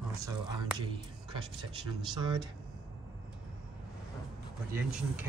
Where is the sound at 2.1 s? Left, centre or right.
Centre.